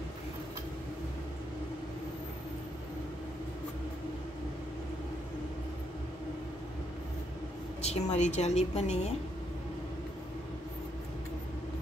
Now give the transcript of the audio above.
अच्छी हमारी जाली बनी है।